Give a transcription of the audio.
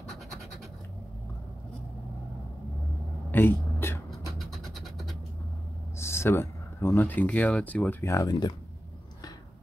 8, 7. So nothing here. Let's see what we have in the